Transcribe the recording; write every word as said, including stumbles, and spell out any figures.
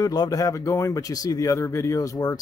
Love to have it going, but you see the other videos where it's